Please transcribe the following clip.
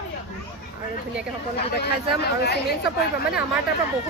আৰু ধুনীয়াকৈ সকলোবোৰ দেখাই যাম। আৰু চিমেণ্ট চাপৰিৰ পৰা, মানে আমাৰ তাৰ পৰা বহুত।